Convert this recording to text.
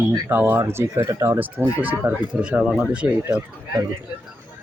Tower, যে কয়টা tower স্থাপন করছি তার ভিতরে সারা বাংলাদেশে এটা তার ভিতরে।